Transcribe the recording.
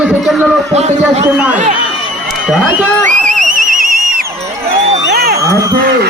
సెకండ్లలో పూర్తి చేసుకున్నాయి. అంతే.